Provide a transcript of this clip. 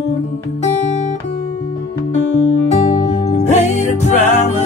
Made a promise.